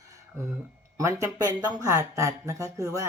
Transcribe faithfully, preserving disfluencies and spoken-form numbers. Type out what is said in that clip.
เออมันจำเป็นต้องผ่าตัดนะคะ คือว่า